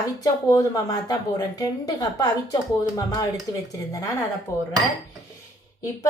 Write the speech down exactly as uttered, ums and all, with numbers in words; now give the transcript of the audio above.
அவிச்ச கோதுமை தான் போடுறேன். ரெண்டு கப்பு அவிச்ச கோதுமை எடுத்து வச்சுருந்தேன் நான், அதை போடுறேன். இப்போ.